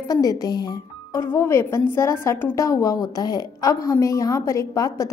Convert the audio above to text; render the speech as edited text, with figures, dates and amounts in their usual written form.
देते हैं और वो वेपन ज़रा सा टूटा हुआ होता है। अब हमें यहाँ पर एक बात पता।